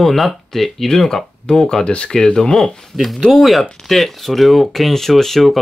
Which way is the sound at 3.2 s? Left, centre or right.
Centre.